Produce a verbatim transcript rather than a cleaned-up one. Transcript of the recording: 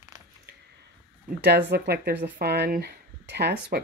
It does look like there's a fun test. What